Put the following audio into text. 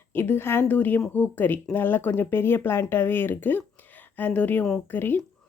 இது ஹாந்தூரியம் ஹூக்கரி, நல்லா கொஞ்சம் பெரிய பிளான்ட்டாகவே இருக்குது. ஆந்தூரியம் ஹூக்கரி.